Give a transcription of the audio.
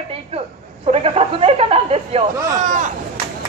ていく、それが革命家なんですよ。